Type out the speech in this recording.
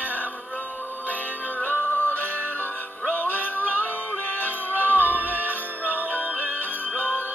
I'm rolling, rolling, rolling, rolling, rolling, rolling, rolling.